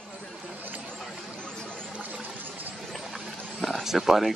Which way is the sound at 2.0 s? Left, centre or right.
Right.